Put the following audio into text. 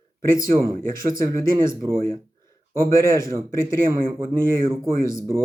При цьому, якщо це в людини зброя, обережно притримуємо однією рукою зброю.